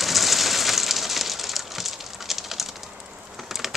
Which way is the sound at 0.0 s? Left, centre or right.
Centre.